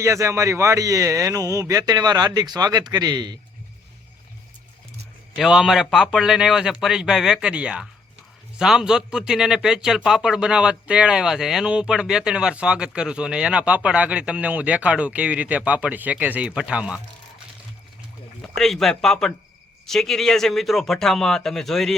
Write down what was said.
ગયા છે અમારી વાડીએ, એનું હું બે ત્રણ વાર હાર્દિક સ્વાગત કરી. એવા અમારે પાપડ લઈને આવ્યા છે પરેશભાઈ વેકરિયા, જામ જોધપુરથી એને સ્પેશિયલ પાપડ બનાવવા તેડ આવ્યા છે. એનું હું પણ બે ત્રણ વાર સ્વાગત કરું છું અને એના પાપડ આગળ તમને હું દેખાડું કેવી રીતે પાપડ શેકે છે એ ભઠ્ઠામાં. પરેશભાઈ પાપડ શેકી રહ્યા છે મિત્રો ભઠ્ઠામાં, તમે જોઈ રહ્યા.